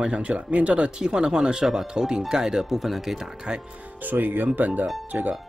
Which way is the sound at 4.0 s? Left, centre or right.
Right.